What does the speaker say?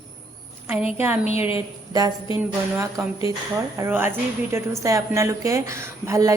এনেকৈ আমি red dustbin বনোৱা কমপ্লিট হ'ল। আৰু আজিৰ ভিডিঅ'টো চাই আপোনালোকে ভাল।